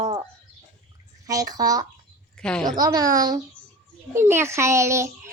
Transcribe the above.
ใครเคาะ ค่ะ แล้วก็มอง ไม่มีใครเลย